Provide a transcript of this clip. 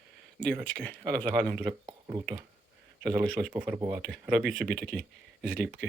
Дірочки, але в загальному дуже круто. Ще залишилось пофарбувати. Робіть собі такі зліпки.